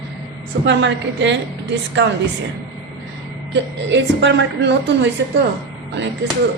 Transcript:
Super মার্কেটে discount দিছে। এই সুপার মার্কেট নতুন হয়েছে তো, অনেক কিছু।